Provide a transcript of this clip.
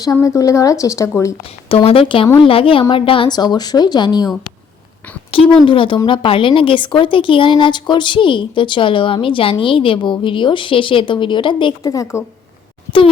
সামনে তুলে ধরার চেষ্টা করি। তোমাদের কেমন লাগে আমার ডান্স অবশ্যই জানিও। কি বন্ধুরা, তোমরা পারলে না গেস করতে কী গানে নাচ করছি? তো চলো আমি জানিয়েই দেবো ভিডিওর শেষে, তো ভিডিওটা দেখতে থাকো। তো।